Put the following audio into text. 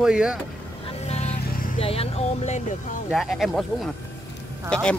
Huy á. Anh vậy anh ôm lên được không? Dạ em bỏ xuống à. Em.